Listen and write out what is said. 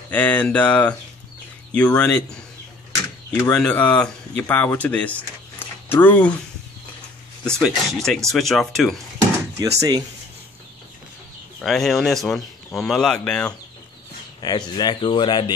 And you run it. You run your power to this through the switch. You take the switch off too. You'll see right here on this one, on my lockdown, that's exactly what I did.